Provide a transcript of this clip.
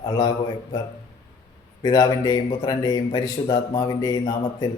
അള്ളാഹു അക്ബർ. പിതാവിന്റെയും പുത്രന്റെയും പരിശുദ്ധാത്മാവിന്റെയും നാമത്തിൽ.